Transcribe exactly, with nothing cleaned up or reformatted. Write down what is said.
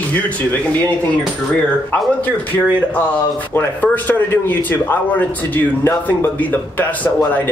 YouTube, it can be anything in your career. I went through a period of when I first started doing YouTube, I wanted to do nothing but be the best at what I did.